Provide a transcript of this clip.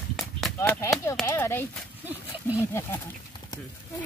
Rồi khỏe chưa khỏe rồi đi.